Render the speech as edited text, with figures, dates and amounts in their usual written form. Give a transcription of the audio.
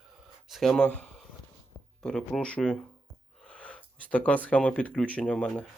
Схема, перепрошую, ось така схема підключення в мене.